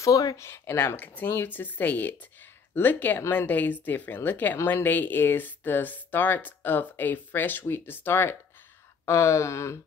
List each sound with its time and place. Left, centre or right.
0.0 s speech: left
0.5 s speech: left